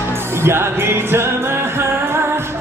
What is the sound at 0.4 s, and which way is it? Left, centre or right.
Music, right.